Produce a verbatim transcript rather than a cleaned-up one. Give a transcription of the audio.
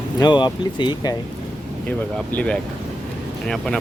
हो, आपलीच आहे ही. काय, हे बघा आपली बॅग आणि आपण.